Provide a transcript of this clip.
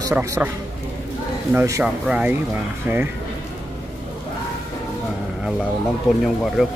ស្រស់ស្រស់នៅ Shoprite បាទ OK បាទឥឡូវហ្នឹងពុនខ្ញុំក៏រើស។